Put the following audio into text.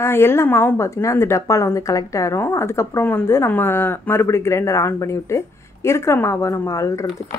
எல்லா மாவும் பார்த்திங்கன்னா அந்த டப்பாவில் வந்து கலெக்ட் ஆயிரும். அதுக்கப்புறம் வந்து நம்ம மறுபடியும் கிரைண்டர் ஆன் பண்ணி விட்டு இருக்கிற மாவை நம்ம அள்ளுறதுக்கு.